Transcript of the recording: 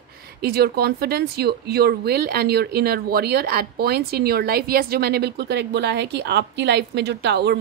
Is your confidence, your will and your inner warrior at points in your life. Yes, जो मैंने बिल्कुल correct बोला है कि आपकी लाइफ में जो टावर।